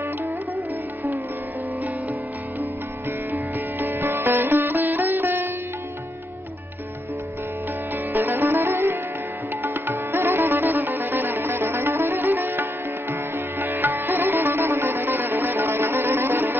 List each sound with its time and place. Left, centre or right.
3.8 s sitar: right
8.1 s music: right
13.1 s sitar: right